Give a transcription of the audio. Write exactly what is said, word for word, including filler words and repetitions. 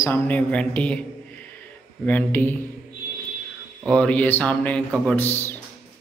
सामने vanity vanity और ये सामने कबर्ड्स।